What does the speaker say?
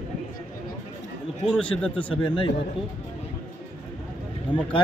ಒಂದು ಪೂರ್ವ ಸಿದ್ಧತೆ ಸಭೆಯನ್ನು ಇವತ್ತು ನಮ್ಮ.